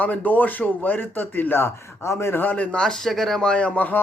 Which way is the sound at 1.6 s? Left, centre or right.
Left.